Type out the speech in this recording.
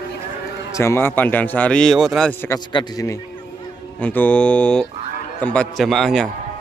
Jamaah Pandansari. Oh, ternyata sekat-sekat di sini untuk tempat jamaahnya.